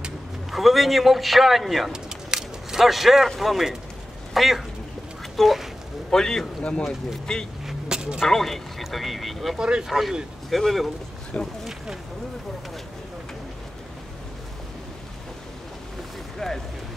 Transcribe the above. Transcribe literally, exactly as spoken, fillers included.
В хвилині мовчання за жертвами тих, хто поліг в тій Другій світовій війні. Прошу.